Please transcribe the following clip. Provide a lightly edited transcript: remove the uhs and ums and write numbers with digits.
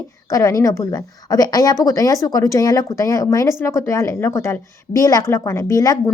કરવાની ન ભૂલવાનું. હવે અહીંયા પૂગો તો અહીંયા શું કરું છું? અહીંયા લખું તો અહીંયા માઇનસ લખો તો હાલે, લખો તો હાલે. 2 લાખ લખવાના, 2 લાખ ગુણ્યા.